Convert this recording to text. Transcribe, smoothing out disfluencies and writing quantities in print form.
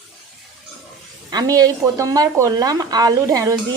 আমি এই প্রথমবার করলাম আলু ঢ্যাঁড়স দিয়ে।